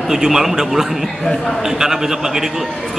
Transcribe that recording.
7 malam udah pulang. Karena besok pagi dia.